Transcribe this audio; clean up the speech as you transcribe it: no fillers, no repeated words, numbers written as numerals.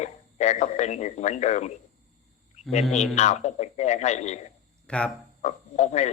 แกก็เป็นอีกเหมือนเดิม เป็นอีกอ้าวก็ไปแก้ให้อีก ครับ ก็ให้